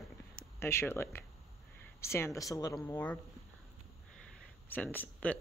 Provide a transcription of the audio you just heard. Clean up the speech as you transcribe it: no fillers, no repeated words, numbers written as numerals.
I should like sand this a little more since the